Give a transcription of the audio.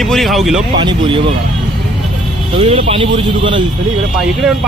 पाणीपुरी खाऊ गेलो, पाणीपुरी. हे बघा, सगळीकडे पाणीपुरीची दुकानं दिसतली इकडे. इकडे येऊन.